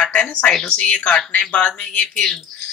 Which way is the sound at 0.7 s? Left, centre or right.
Left.